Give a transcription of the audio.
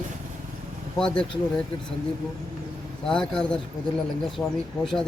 ఉపాధ్యక్షులు రేకిటి సందీపు, సహాయ కార్యదర్శి పొదిర్ల లింగస్వామి, కోశాధికారి.